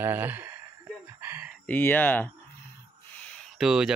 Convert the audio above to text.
Iya. Tuh.